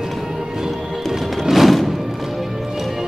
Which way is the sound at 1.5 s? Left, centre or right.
Centre.